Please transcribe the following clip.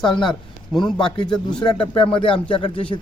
चालणार, म्हणून बाकीच्या दुसऱ्या टप्प्यामध्ये आमच्याकडचे.